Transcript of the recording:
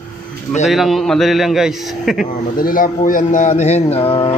Madali lang guys. Madali lang po yan na anuhin.